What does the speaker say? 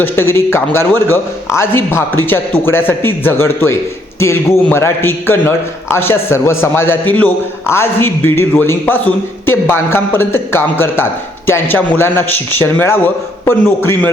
कष्टकरी कामगार वर्ग आजही भाकरीच्या तुकड्यासाठी झगडतोय. तेलुगू, मराठी, कन्नड अशा सर्व समाजातील लोक आजही बीडी रोलिंगपासून ते बांधकामपर्यंत काम करतात. त्यांच्या मुलांना शिक्षण मिळावं पण नोकरी मिळत.